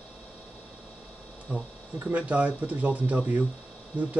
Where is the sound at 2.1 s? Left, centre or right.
Right.